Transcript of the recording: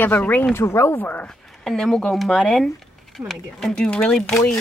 Have a Range Rover. And then we'll go mudding and do really boy.